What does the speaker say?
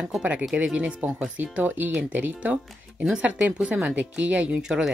Para que quede bien esponjosito y enterito. En un sartén puse mantequilla y un chorro de